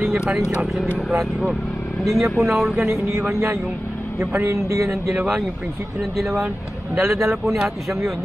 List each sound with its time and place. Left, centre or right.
0.1 s speech: centre
2.0 s speech: centre
2.9 s speech: right
5.1 s speech: centre
7.0 s speech: right
7.5 s speech: centre